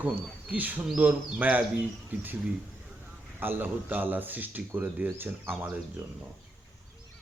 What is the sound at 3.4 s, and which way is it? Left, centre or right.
Speech, right.